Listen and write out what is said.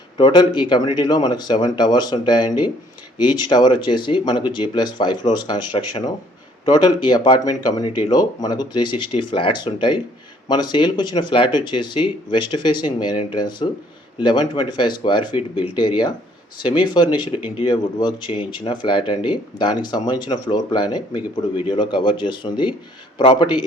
Total ఈ కమ్యూనిటీలో మనకు సెవెన్ టవర్స్ ఉంటాయండి. ఈచ్ టవర్ వచ్చేసి మనకు G+5 floors construction. Total ఈ అపార్ట్మెంట్ కమ్యూనిటీలో మనకు 360 ఫ్లాట్స్ ఉంటాయి. మన సేల్కి వచ్చిన ఫ్లాట్ వచ్చేసి west facing main entrance, 1125 square feet built area, semi furnished interior wood work చేయించిన ఫ్లాట్ అండి. దానికి సంబంధించిన ఫ్లోర్ ప్లానే మీకు ఇప్పుడు వీడియోలో కవర్ చేస్తుంది. ప్రాపర్టీ.